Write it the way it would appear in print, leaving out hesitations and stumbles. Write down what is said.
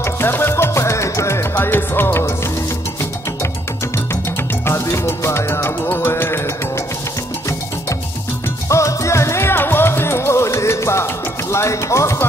Ẹ pé kó pẹ́ ẹjọ́ ẹ̀ káyé sọ̀rọ̀ sí i. Àbí mo gbàyàwó ẹ̀gbọ́n. Ó tiẹ̀ níyàwó tí n ò lè gbà like husband.